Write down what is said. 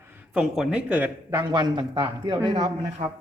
ส่งผลให้เกิดรางวัลต่างๆ ที่เราได้รับนะครับ